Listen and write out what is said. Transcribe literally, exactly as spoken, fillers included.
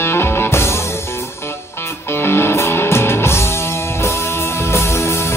(no speech)